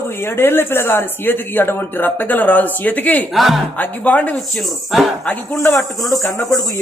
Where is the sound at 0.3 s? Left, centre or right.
Left.